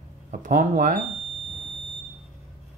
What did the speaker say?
Upon where?